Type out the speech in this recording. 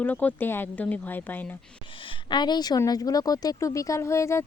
করতে একদমই ভয় পায় না। আর এই সন্ন্যাসগুলো করতে একটু বিকাল হয়ে যাচ্ছে।